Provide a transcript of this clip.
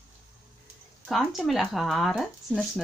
காஞ்ச மிளகாய் 6 சின்ன சின்ன.